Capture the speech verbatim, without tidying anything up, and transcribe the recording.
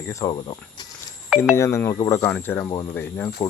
സ്വാഗതം. ഇന്ന് ഞാൻ നിങ്ങൾക്കിവിടെ കാണിച്ചു തരാൻ പോകുന്നത് ഞാൻ.